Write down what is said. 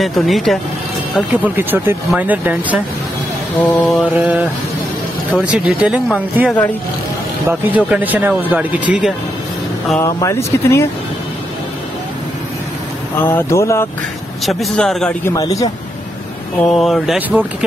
तो नीट है, हल्के फुल्के छोटे माइनर डेंट्स हैं और थोड़ी सी डिटेलिंग मांगती है गाड़ी, बाकी जो कंडीशन है उस गाड़ी की ठीक है। माइलेज कितनी है? 2,26,000 गाड़ी की माइलेज है। और डैशबोर्ड की।